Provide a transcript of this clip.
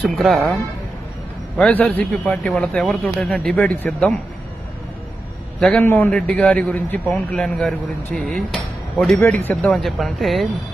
Sunkara YSRCP party వాళ్ళతో ఎవరితోటైనా డిబేట్కి సిద్ధం, జగన్మోహన్ రెడ్డి గారి గురించి, పవన్ కళ్యాణ్ గారి గురించి ఓ డిబేట్కి సిద్ధం అని చెప్పానంటే,